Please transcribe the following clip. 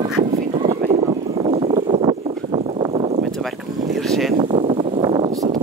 Vinden onze wij dan met de werken hier zijn. Dus dat.